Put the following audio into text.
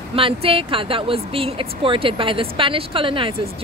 Manteca that was being exported by the Spanish colonizers.